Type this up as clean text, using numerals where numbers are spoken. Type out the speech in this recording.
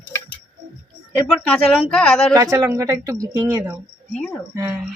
এরপর কাঁচা লঙ্কা, আদা রসুন। কাঁচা লঙ্কাটা একটু ভেঙে দাও। ভেঙে দাও? হ্যাঁ।